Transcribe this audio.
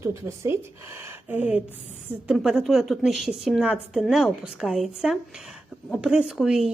Тут висить. Температура тут нижче 17 не опускається. Оприскую.